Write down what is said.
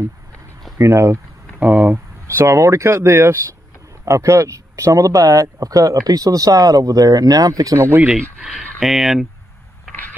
You know, so I've already cut this. I've cut some of the back. I've cut a piece of the side over there, and now I'm fixing a weed eat. And